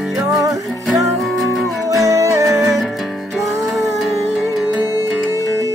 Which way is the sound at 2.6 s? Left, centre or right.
Centre.